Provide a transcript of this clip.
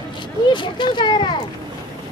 ई ढेकल काहे रहा है?